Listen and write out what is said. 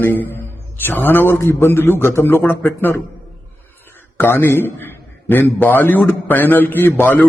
చాలా వరకు ఇబ్బందులు గతంలో కూడా పెట్టినారు. కానీ నేను బాలీవుడ్ ప్యానల్ కి బాలీవుడ్.